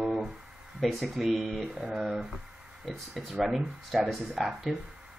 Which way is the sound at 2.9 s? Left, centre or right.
Centre.